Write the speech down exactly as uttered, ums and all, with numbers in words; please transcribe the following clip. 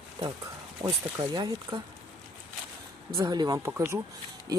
Так, ось така ягідка. Взагалі вам покажу.